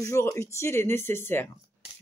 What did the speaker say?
Toujours utile et nécessaire.